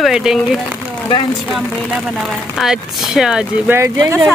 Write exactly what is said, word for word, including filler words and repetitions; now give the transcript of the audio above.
बैठेंगे? Bench umbrella बना हुआ है। अच्छा जी, बैठ जाइए।